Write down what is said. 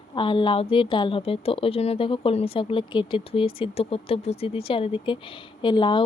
আর লাউ দিয়ে ডাল হবে। তো ওই জন্য দেখো কলমি শাকগুলো কেটে ধুয়ে সিদ্ধ করতে বসিয়ে দিয়েছি। আর এদিকে লাউ।